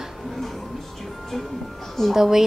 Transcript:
On the way.